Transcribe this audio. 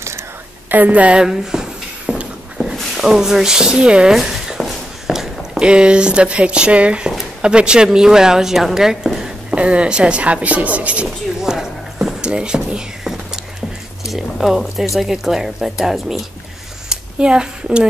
And then over here is a picture of me when I was younger, and then it says Happy Sweet 16. And then me. Oh, there's like a glare, but that was me. Yeah, and then